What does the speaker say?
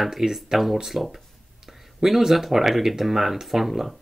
Is downward slope. We know that our aggregate demand formula